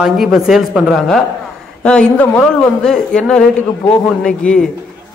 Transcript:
வாங்கி இப்போ சேல்ஸ் பண்ணுறாங்க. இந்த முரல் வந்து என்ன ரேட்டுக்கு போகும் இன்னைக்கு?